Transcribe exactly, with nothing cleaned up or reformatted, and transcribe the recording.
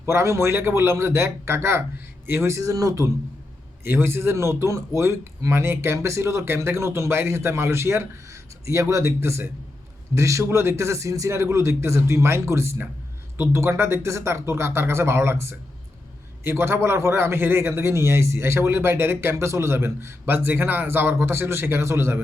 পর আমি মহিলাকে বললাম যে দেখ কাকা, এ হয়েছে যে নতুন, এ হয়েছে যে নতুন, ওই মানে ক্যাম্পে ছিল তো, ক্যাম্প থেকে নতুন বাইরে এসেছে, তাই মালয়েশিয়ার ইয়াগুলো দেখতেছে, দৃশ্যগুলো দেখতেছে, সিন সিনারিগুলো দেখতেছে, তুই মাইন্ড করিস না, তোর দোকানটা দেখতেছে, তার তোর তার কাছে ভালো লাগছে। এই কথা বলার পরে আমি হেরে এখান থেকে নিয়ে আইছি। এসে বলি ভাই ডাইরেক্ট ক্যাম্পে চলে যাবেন, বা যেখানে যাওয়ার কথা ছিল সেখানে চলে যাবেন।